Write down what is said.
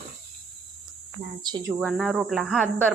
આ છે જુવારના રોટલા. હાથ.